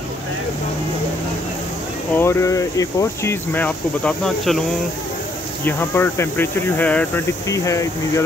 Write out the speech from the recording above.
और एक और चीज़ मैं आपको बताता चलूँ, यहाँ पर टेम्परेचर जो है 23 है, इतनी ज़्यादा।